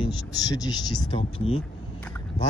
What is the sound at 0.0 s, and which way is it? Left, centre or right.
Speech, centre.